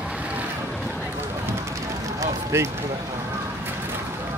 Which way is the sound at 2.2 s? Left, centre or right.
Right.